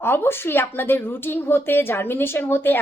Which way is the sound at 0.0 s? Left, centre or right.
Left.